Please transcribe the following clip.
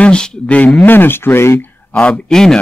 The ministry of Enoch.